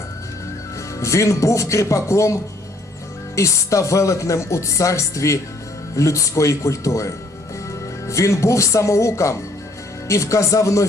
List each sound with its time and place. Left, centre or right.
0.9 s speech: left